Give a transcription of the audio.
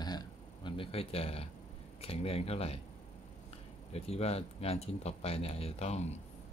นะฮะมันไม่ค่อยจะแข็งแรงเท่าไหร่ เดี๋ยวที่ว่างานชิ้นต่อไปเนี่ยอาจจะต้อง